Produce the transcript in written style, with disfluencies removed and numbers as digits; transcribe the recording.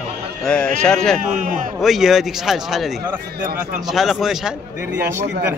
Chargeur. Oui هذيك شحال هذيك؟ راه خدام معاك. شحال أخويا شحال؟ داير لي 20 درهم.